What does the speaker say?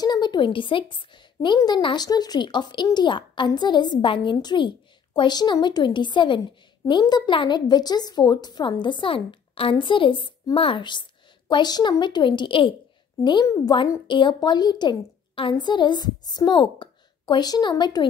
Number 26. Name the national tree of India. Answer is banyan tree. Question number 27. Name the planet which is fourth from the sun. Answer is Mars. Question number 28. Name one air pollutant. Answer is smoke. Question number